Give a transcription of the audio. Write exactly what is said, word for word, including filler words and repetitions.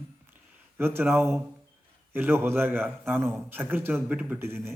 ಇವತ್ತು ನಾವು ಎಲ್ಲೋ ಹೋದಾಗ ನಾನು ಸಕ್ಕರೆ ತಿನ್ನೋದು ಬಿಟ್ಟು ಬಿಟ್ಟಿದ್ದೀನಿ.